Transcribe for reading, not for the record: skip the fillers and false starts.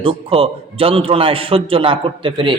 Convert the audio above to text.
দুঃখ যন্ত্রণায় সহ্য না করতে পেরে।